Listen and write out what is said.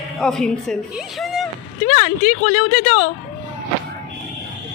Of himself. তুমি আন্টির কোলে উঠে তো।